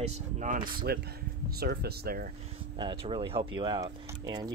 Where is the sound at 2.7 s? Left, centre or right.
Right.